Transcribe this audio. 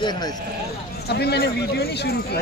अभी मैंने वीडियो नहीं शुरू की।